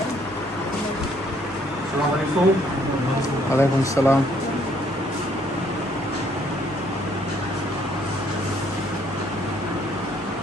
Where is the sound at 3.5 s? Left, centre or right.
Centre.